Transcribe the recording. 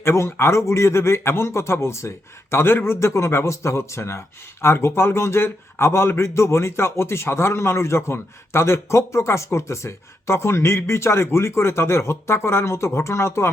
এবং আরও গুড়িয়ে দেবে এমন কথা বলছে, তাদের বিরুদ্ধে কোনো ব্যবস্থা হচ্ছে না। আর গোপালগঞ্জের আবাল বৃদ্ধ বনিতা অতি সাধারণ মানুষ যখন তাদের ক্ষোভ প্রকাশ করতেছে, তখন নির্বিচারে গুলি করে তাদের হত্যা করার মতো ঘটনা তো।